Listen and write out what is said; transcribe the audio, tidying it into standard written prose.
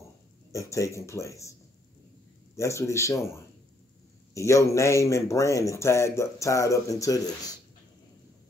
That's taking place. That's what it's showing. And your name and brand is tied up into this.